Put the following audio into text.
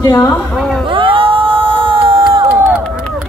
할게요.